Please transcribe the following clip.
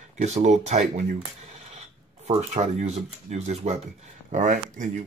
Gets a little tight when you first try to use this weapon. All right, then you